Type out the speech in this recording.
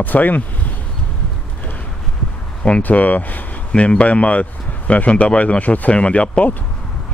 Zeigen. Und nebenbei mal, wenn wir schon dabei sind, mal schon zeigen, wie man die abbaut.